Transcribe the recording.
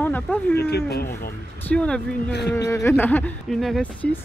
On n'a pas vu. Il y a que les pauvres aujourd'hui. Si, on a vu une RS6.